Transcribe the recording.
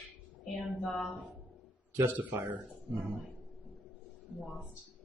And the Justifier. I'm lost.